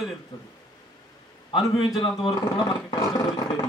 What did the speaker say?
తెలుస్తుంది. అనుభవించినంత వరకు కూడా మనకి కష్టం గురించి తెలియదు.